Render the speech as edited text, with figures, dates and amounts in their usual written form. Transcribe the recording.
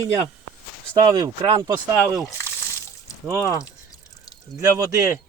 Вставив, кран поставив. О, для води.